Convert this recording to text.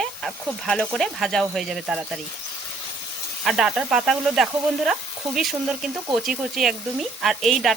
আর খুব ভালো করে ভাজাও হয়ে যাবে তাড়াতাড়ি। আর ডাঁটার পাতাগুলো দেখো বন্ধুরা, খুবই সুন্দর কিন্তু, কচি কচি একদমই। আর এই ডাঁটা।